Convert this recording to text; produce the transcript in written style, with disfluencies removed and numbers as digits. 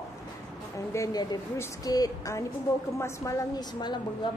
And then dia ada brisket. Ah, ni pun baru kemas semalam ni. Semalam berabuk.